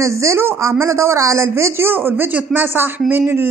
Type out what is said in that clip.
أنزله، عماله أدور على الفيديو، والفيديو اتمسح من.